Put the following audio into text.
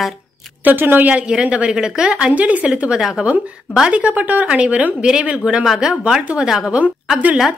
தொற்று நோயால் இறந்தவர்களுக்கு அஞ்சலி செலுத்துவதாகவும் பாதிக்கப்பட்டோர் அனைவரும் விரைவில் குணமாக வாழ்த்துவதாகவும் அப்துல்லா.